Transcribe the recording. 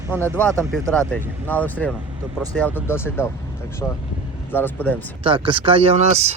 Ну, не два, там півтора тижні. Ну, але все рівно. То простояв тут досить довго. Так що зараз подивимося. Так, Каскадія у нас.